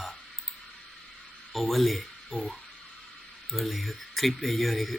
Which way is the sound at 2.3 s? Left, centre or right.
Left.